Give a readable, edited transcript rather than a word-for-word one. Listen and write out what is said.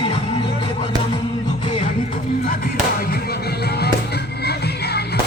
అందుకే పద ముందుకే అంటున్నది.